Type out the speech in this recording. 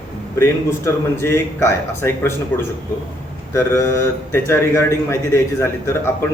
Brain booster म्हणजे काय असा एक प्रश्न पडू शकतो. तर त्याच्या रिगार्डिंग माहिती द्यायची झाली तर आपण.